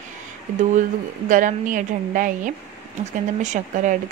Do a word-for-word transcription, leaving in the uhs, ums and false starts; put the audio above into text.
दूध गर्म नहीं है, ठंडा है ये। उसके अंदर मैं शक्कर ऐड।